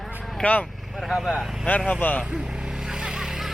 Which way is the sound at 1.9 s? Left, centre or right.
Left.